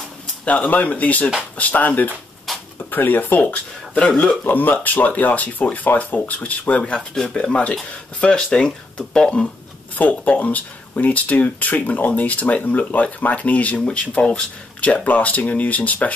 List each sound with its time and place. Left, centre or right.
0.5 s speech: left
4.5 s speech: left
7.0 s speech: centre
7.3 s speech: centre
9.9 s speech: left